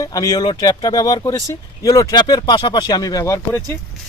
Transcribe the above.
আমি ইয়েলো ট্র্যাপটা ব্যবহার করেছি। ইয়েলো ট্র্যাপের পাশাপাশি আমি ব্যবহার করেছি।